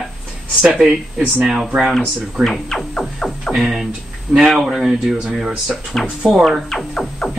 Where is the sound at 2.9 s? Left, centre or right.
Centre.